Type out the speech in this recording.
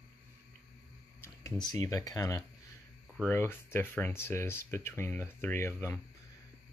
You can see the kind of growth differences between the three of them.